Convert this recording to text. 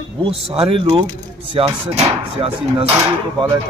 वो सारे लोग सियासी नज़रिए को बाला।